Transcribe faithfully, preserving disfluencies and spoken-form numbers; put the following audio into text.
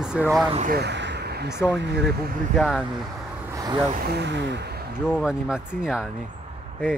Anche i sogni repubblicani di alcuni giovani mazziniani e